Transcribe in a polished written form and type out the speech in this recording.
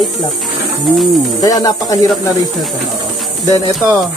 Black. Kaya napakahirap na race nito. Then ito,